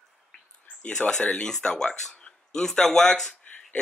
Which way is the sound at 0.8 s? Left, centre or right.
Left.